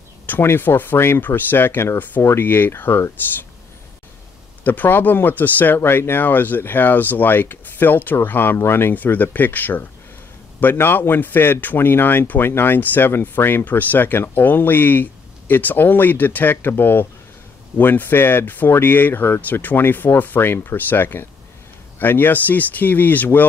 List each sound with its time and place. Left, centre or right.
0.3 s speech: left
4.6 s speech: left